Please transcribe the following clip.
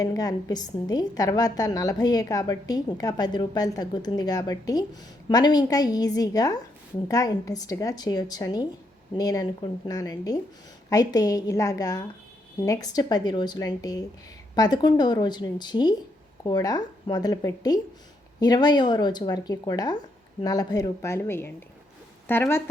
అనిపిస్తుంది. తర్వాత 40 కాబట్టి ఇంకా 10 రూపాయలు తగ్గుతుంది కాబట్టి మనం ఇంకా ఈజీగా ఇంకా ఇంట్రెస్ట్గా చేయొచ్చని నేను అనుకుంటున్నానండి. అయితే ఇలాగా నెక్స్ట్ 10 రోజులంటే 11వ రోజు నుంచి కూడా మొదలుపెట్టి 20వ రోజు వరకు కూడా 40 రూపాయలు వేయండి. తర్వాత.